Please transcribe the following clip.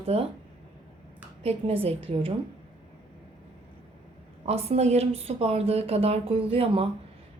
Bardağı pekmez ekliyorum. Aslında yarım su bardağı kadar koyuluyor ama